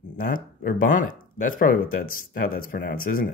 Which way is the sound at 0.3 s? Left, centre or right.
Left.